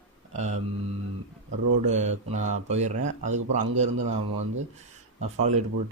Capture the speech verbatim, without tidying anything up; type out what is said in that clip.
Road நான் போயிடுறேன். அதுக்கப்புறம் அங்கேருந்து நான் வந்து ஃபாக் லைட் போட்டு.